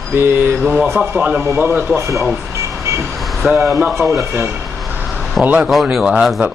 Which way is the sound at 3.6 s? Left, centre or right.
Centre.